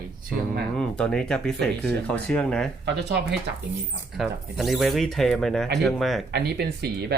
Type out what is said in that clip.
เชื่องมาก ตัวนี้จะพิเศษคือเขาเชื่องนะ เขาจะชอบให้จับอย่างนี้ครับ ครับ จับให้ดู อันนี้ very tame เลยนะ อันนี้ เชื่องมาก อันนี้เป็นสีแบบ